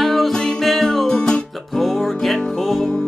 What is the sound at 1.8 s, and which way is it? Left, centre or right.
Music, centre.